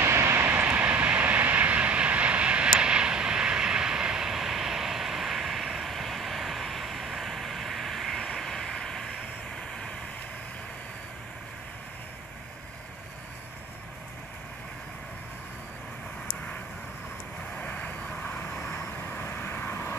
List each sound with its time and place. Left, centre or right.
0.0 s vehicle: right
0.7 s vehicle: right; by 9.1 s centre
17.6 s vehicle: left